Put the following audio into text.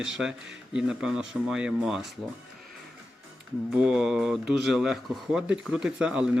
Ще і, напевно, що має масло. Бо дуже легко ходить, крутиться, але не